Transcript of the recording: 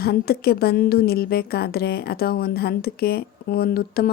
ಹಂತಕ್ಕೆ ಬಂದು ನಿಲ್ಲಬೇಕಾದ್ರೆ ಅಥವಾ ಒಂದು ಹಂತಕ್ಕೆ ಒಂದು ಉತ್ತಮ.